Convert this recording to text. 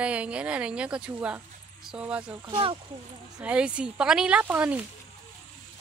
ना नहीं है कछुआ सोवा सब ऐसी पानी ला पानी।